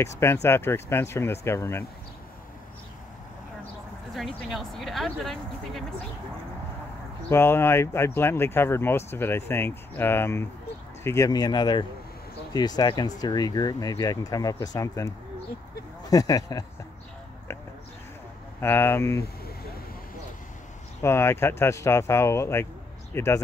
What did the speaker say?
Expense after expense from this government. Is there anything else you'd add that you think I'm missing? Well, no, I bluntly covered most of it, I think. If you give me another few seconds to regroup, maybe I can come up with something. Well, I touched off how, like, it doesn't